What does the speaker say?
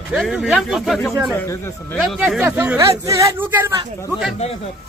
ఏం చూస్తావు చెప్పు? ఏం చేస్తావు? ఏ, నువ్వు.